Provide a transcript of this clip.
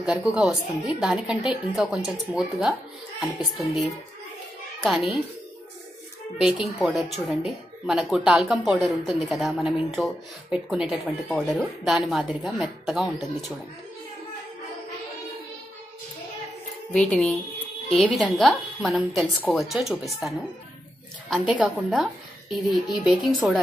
గరుకుగా వస్తుంది, దానికంటే ఇంకా కొంచెం స్మూత్గా అనిపిస్తుంది. కానీ బేకింగ్ పౌడర్ చూడండి, మనకు టాల్కమ్ పౌడర్ ఉంటుంది కదా, మనం ఇంట్లో పెట్టుకునేటటువంటి పౌడరు, దాని మాదిరిగా మెత్తగా ఉంటుంది చూడండి. వీటిని ఏ విధంగా మనం తెలుసుకోవచ్చో చూపిస్తాను. అంతేకాకుండా ఈ బేకింగ్ సోడా.